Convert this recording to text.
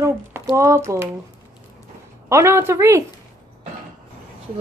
Little bubble. Oh no, it's a wreath.